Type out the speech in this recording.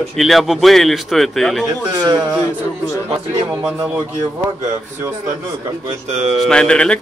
Или АББ, или что это? Или... Это по клеммам аналогия ВАГа, все остальное как бы это... Schneider.